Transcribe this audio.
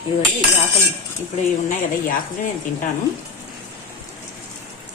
ఇదిగోండి ఈ ఆకులు ఇప్పుడు ఇవి ఉన్నాయి కదా, ఈ ఆకులు నేను తింటాను.